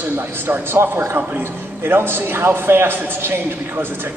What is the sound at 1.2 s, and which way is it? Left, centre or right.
A man's voice, right.